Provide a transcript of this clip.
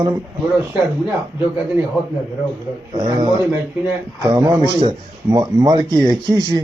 Bura şer bûne, cokedinê hatine vira vira. Malê me çûne. Tamam işte. Malki yekî jî.